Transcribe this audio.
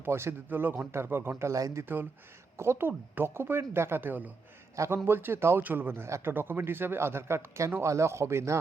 পয়সা দিতে হলো, ঘন্টার পর ঘন্টা লাইন দিতে হলো, কত ডকুমেন্ট দেখাতে হলো। এখন বলছে তাও চলবে না, একটা ডকুমেন্ট হিসাবে আধার কার্ড কেন অ্যালাউ হবে না?